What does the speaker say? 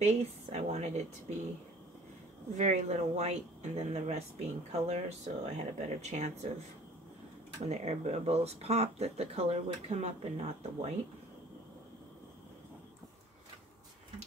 Base, I wanted it to be very little white and then the rest being color, so I had a better chance of when the air bubbles pop that the color would come up and not the white.